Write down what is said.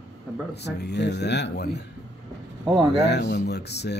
So yeah, that one. Hold on, guys. That one looks sick.